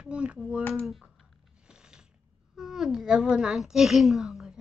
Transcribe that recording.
Don't work. Oh, level 9 taking longer.